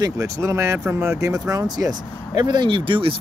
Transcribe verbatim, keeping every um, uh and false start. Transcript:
Dinklage, little man from uh, Game of Thrones. Yes, everything you do is